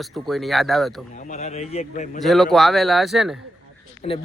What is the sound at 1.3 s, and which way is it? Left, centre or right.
Speech, left.